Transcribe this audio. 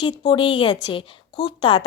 শীত পড়েই গেছে, খুব তাড়াতাড়ি।